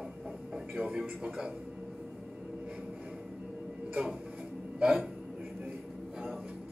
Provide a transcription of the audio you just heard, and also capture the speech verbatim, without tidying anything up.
Aqui ouvimos pancada. Então, hã? Ah.